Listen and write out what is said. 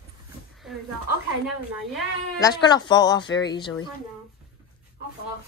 There we go. Okay, never mind. Yeah. That's gonna fall off very easily. I know. I'll fall off.